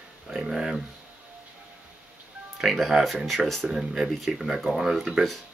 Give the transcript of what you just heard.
I'm kind of half interested in maybe keeping that going a little bit.